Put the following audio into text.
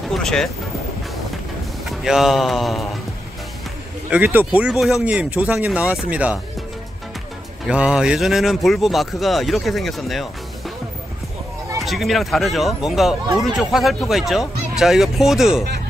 포르쉐. 야, 여기 또 볼보 형님, 조상님 나왔습니다. 야, 예전에는 볼보 마크가 이렇게 생겼었네요. 지금이랑 다르죠? 뭔가 오른쪽 화살표가 있죠? 자, 이거 포드.